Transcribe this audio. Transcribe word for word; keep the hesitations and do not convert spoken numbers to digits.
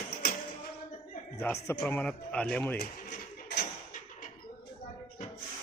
जास्त प्रमाणात आल्यामुळे.